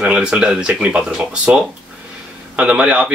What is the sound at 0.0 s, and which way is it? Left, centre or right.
A man's voice, centre.